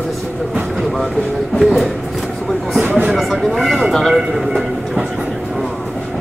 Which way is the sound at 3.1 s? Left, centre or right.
Centre.